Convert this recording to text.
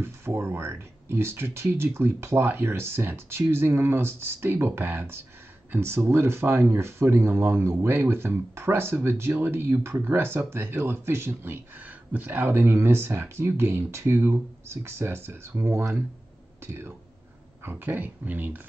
Forward. You strategically plot your ascent, choosing the most stable paths and solidifying your footing along the way. With impressive agility, you progress up the hill efficiently without any mishaps. You gain 2 successes. 1, 2. Okay, we need